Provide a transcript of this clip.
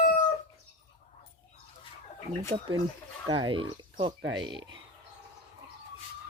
อันนี้ก็เป็นไก่คอกไก่